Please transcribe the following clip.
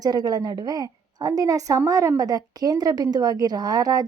ರಾಜರುಗಳ ನಡುವೆ ಅಂದಿನ ಸಮಾರಂಭದ ಕೇಂದ್ರ ಬಿಂದುವಾಗಿ.